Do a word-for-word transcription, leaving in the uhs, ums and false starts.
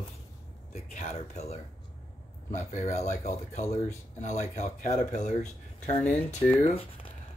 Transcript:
The caterpillar. It's my favorite. I like all the colors, and I like how caterpillars turn into